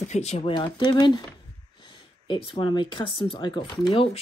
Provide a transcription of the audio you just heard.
The picture we are doing, it's one of my customs I got from the auction.